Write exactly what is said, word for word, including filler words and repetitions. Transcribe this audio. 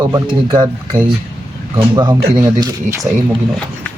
Uban kini God kay gahom-gahom kini nga dili sa imo, Ginoo.